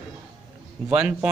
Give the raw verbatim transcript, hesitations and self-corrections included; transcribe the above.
One.